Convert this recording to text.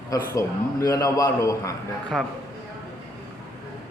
ผสมเนื้อนวโลหะเนี่ย ครับ